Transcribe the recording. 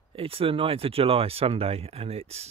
It's the 9th of July, Sunday, and it's